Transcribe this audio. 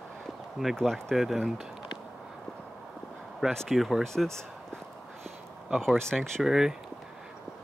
Neglected and rescued horses. A horse sanctuary.